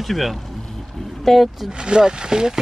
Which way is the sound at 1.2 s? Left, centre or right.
Centre.